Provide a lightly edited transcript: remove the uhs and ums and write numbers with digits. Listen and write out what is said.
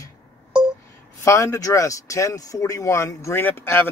Find address 1041 Greenup Avenue.